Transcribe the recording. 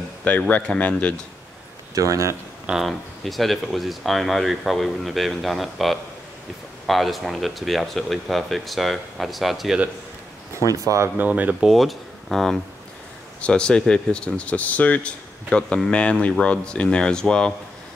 They recommended doing it. He said if it was his own motor, he probably wouldn't have even done it, but if I just wanted it to be absolutely perfect, so I decided to get it 0.5 millimeter bored. So CP pistons to suit, got the Manley rods in there as well.